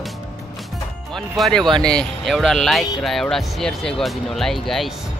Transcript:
मन पर्यो भने एउटा लाइक र एउटा सेयर चाहिँ गरिदिनु होला है गाइस।